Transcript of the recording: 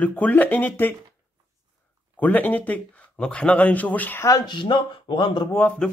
لكل unité، كل unité. Donc حنا غادي نشوفوا شحال نتجنا وغنضربوها في.